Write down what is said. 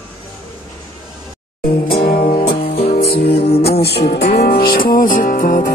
Тени наших душ ходят по.